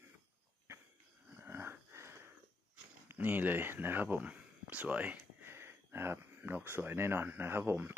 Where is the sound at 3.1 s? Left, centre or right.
Right.